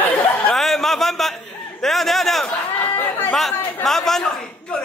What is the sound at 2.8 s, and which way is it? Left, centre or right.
Chatter, left.